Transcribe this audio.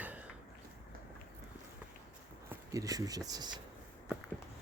Giriş ücretsiz.